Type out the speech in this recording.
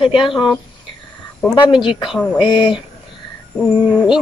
Thiab ho mus npaj me ntsis khoom es ib